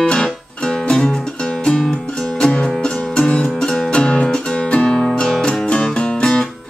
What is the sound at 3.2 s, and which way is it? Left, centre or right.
Music, left.